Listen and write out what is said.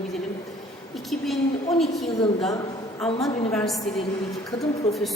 2012 yılında Alman üniversitelerindeki kadın profesör.